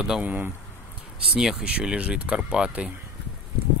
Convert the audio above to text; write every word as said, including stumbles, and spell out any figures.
Домом. Снег еще лежит, Карпаты.